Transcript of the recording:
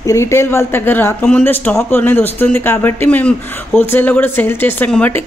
Retail వాళ్ళ దగ్గర రాకముందే స్టాక్ అనేది వస్తుంది కాబట్టి మేము హోల్సేల్లో కూడా సేల్ చేస్తాం కాబట్టి.